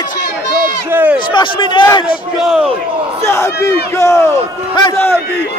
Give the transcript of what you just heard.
Dobrze! Smash him in the head! Go! Zabij go! Zabij.